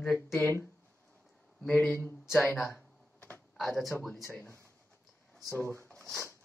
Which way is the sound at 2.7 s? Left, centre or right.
Left.